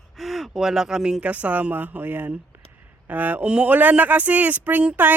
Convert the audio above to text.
Wala kaming kasama. O yan. Umuulan na kasi, springtime.